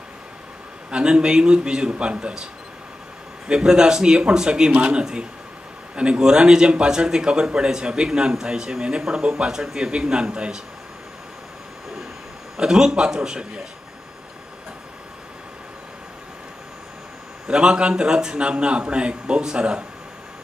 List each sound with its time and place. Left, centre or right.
0.8 s speech: centre
3.4 s speech: centre
12.5 s speech: centre
17.5 s speech: centre